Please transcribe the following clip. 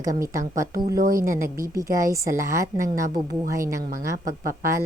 Kagamitang patuloy na nagbibigay sa lahat ng nabubuhay ng mga pagpapala.